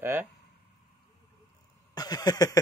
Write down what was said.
Eh?